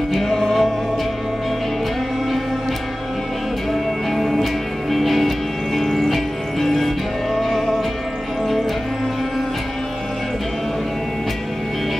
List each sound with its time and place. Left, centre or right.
0.2 s music: centre
4.1 s music: centre